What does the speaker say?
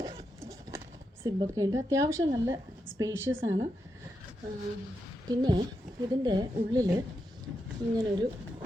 സിബൊക്കെ ഉണ്ട്. അത്യാവശ്യം നല്ല സ്പേഷ്യസ് ആണ്. പിന്നെ ഇതിന്റെ ഉള്ളിൽ ഇങ്ങനൊരു